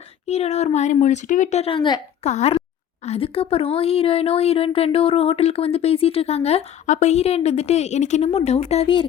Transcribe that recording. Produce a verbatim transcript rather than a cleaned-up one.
ஹீரோயினும் ஒரு மாதிரி முழிச்சிட்டு விட்டுறாங்க கார். அதுக்கப்புறம் ஹீரோயினும் ஹீரோயின் ஃப்ரெண்டும் ஒரு ஹோட்டலுக்கு வந்து பேசிகிட்டு இருக்காங்க. அப்போ ஹீரோயின் வந்துட்டு எனக்கு என்னமோ டவுட்டாகவே இருக்கு.